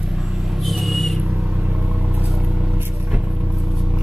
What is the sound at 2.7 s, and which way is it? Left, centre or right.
Vehicle, right.